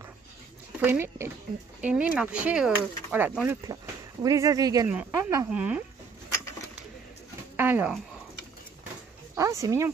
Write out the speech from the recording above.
Il faut aimer marcher voilà, dans le plat. Vous les avez également en marron. Alors, ah, c'est mignon.